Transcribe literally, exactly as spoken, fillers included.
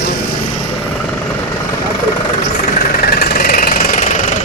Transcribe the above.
(no speech)